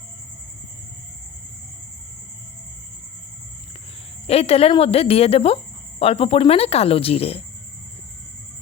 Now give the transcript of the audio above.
এই তেলের মধ্যে দিয়ে দেব অল্প পরিমাণে কালো জিরে।